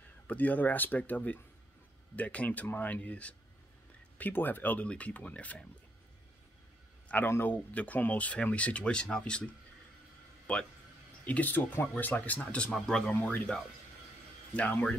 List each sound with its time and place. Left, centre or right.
0.3 s speech: left
4.2 s speech: left
7.2 s a man's voice: left
12.7 s speech: centre